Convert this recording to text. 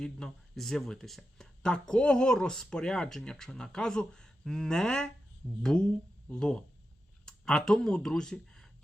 З'явитися. Такого розпорядження чи наказу не було. А тому, друзі,